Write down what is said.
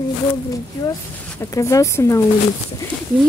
Добрый пес оказался на улице. Ему